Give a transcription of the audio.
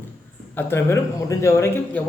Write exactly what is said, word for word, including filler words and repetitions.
அத்தனை பேரும் முடிஞ்ச வரைக்கும்.